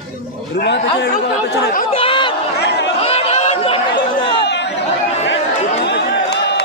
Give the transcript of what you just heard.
রুমার পেছনে, রুমার পেছনে।